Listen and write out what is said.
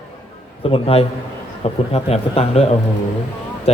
สมุนไพรขอบคุณครับแถมสตังค์ด้วยโอ้โห